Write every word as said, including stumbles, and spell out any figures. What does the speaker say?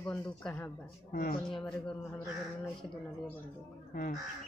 बंदूक कहाँ बा? कहनी हमारे घर में, हमारे घर में नहीं दुनलिया बंदूक। हम्म।